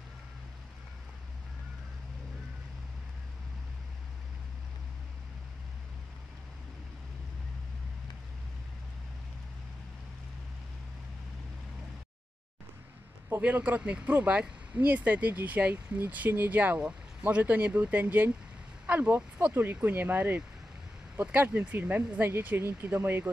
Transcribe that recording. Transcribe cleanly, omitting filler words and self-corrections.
Po wielokrotnych próbach niestety dzisiaj nic się nie działo. Może to nie był ten dzień, albo w Potuliku nie ma ryb. Pod każdym filmem znajdziecie linki do mojego